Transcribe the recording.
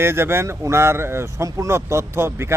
পেয়ে যাবেন ওনার সম্পূর্ণ তথ্য। বিকাশ।